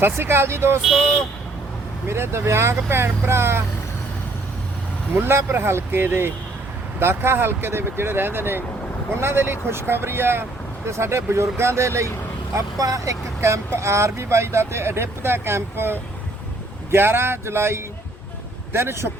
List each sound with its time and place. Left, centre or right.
0.0 s speech: right
0.8 s speech: centre
2.0 s speech: right
5.1 s speech: right
12.5 s speech: right